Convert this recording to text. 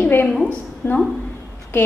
Vemos, ¿no?, que